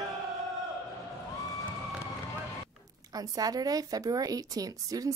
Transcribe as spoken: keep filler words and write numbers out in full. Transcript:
On Saturday, February eighteenth, students